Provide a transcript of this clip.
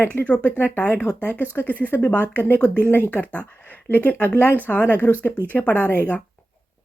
Mentally तौर पर इतना टायर्ड होता है कि उसका किसी से भी बात करने को दिल नहीं करता, लेकिन अगला इंसान अगर उसके पीछे पड़ा रहेगा।